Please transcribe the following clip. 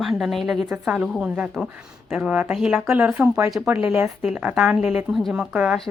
भांडणही लगेचच चालू होऊन जातो. तर आता हिला कलर संपवायचे पडलेले असतील, आता आणलेले आहेत म्हणजे मग असे.